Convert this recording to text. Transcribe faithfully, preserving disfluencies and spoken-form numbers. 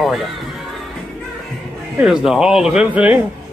Here's the Hall of Infamy.